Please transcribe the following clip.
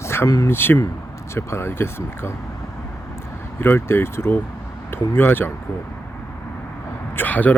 3심 재판 아니겠습니까? 이럴 때일수록 동요하지 않고 좌절.